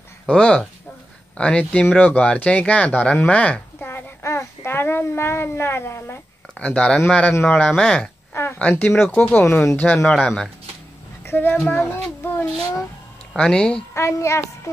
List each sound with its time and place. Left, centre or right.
0.3 s speech: centre
3.8 s a child's voice: left
6.5 s speech: centre
9.5 s speech: left
10.0 s speech: centre
11.2 s speech: left
13.4 s speech: centre
13.9 s speech: left